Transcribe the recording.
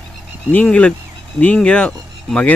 நீங்கள்.